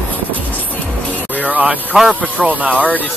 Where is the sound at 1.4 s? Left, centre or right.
Right.